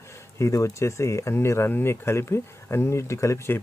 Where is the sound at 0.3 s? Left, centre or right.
Left.